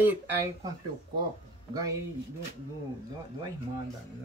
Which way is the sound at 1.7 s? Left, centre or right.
Centre.